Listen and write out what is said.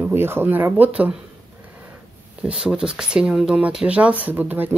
Уехал на работу. То есть в субботу, воскресенье он дома отлежался, вот 2 дня.